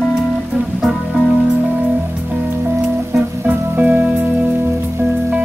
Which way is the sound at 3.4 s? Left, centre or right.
Right.